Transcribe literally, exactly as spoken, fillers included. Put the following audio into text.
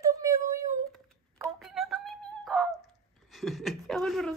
To miluju. Koukej na to miminko. Já ho jdu.